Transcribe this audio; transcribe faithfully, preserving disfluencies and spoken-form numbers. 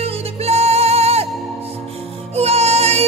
The place where.